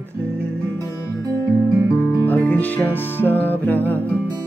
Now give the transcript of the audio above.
Alguén xa sabrá.